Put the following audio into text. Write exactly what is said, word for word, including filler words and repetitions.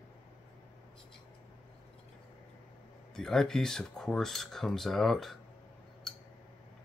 The eyepiece, of course, comes out.